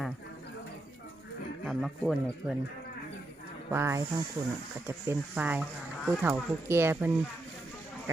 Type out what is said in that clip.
ค้ำมาคูณให้เพิ่น ฝ่ายทางพุ้นก็จะเป็นฝ่ายผู้เฒ่าผู้แก่เพิ่น